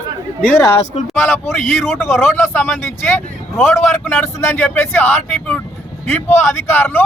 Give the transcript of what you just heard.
దిగురా school. Tirumalapur ఈ route రోడ్లకు సంబంధించి రోడ్డు వరకు నడుస్తుందని చెప్పేసి ఆర్టీపీ డిపో అధికారులు.